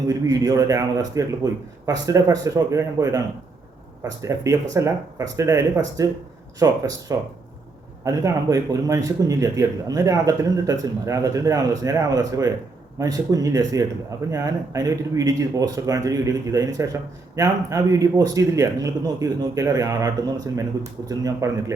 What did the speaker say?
ഒരു വീഡിയോ അവിടെ രാമദാസ് തിയേറ്ററിൽ പോയി. First day first shock ഞാൻ പോയതാണ്. ഫസ്റ്റ് FDFS അല്ല, ഫസ്റ്റ് ഡേയിൽ ഫസ്റ്റ് ഷോ അതിന് കാണാൻ പോയപ്പോൾ ഒരു മനുഷ്യ കുഞ്ഞില്ല തിയേറ്ററിൽ. അന്ന് രാഗത്തിലുണ്ട് കേട്ടോ സിനിമ, രാഗത്തിലുണ്ട് രാമദാസ്. ഞാൻ രാമദാസിൽ പോയത്, മനുഷ്യ കുഞ്ഞില്ല തിയേറ്ററിൽ. അപ്പോൾ ഞാൻ അതിനെ പറ്റിയൊരു വീഡിയോ ചെയ്ത്, പോസ്റ്റർ കാണിച്ചൊരു വീഡിയോ ചെയ്ത്. അതിന് ശേഷം ഞാൻ ആ വീഡിയോ പോസ്റ്റ് ചെയ്തില്ല. നിങ്ങൾക്ക് നോക്കിയാൽ അറിയാം, ആറാട്ട് എന്ന് പറഞ്ഞ സിനിമേനെ കുറിച്ചൊന്നും ഞാൻ പറഞ്ഞിട്ടില്ല.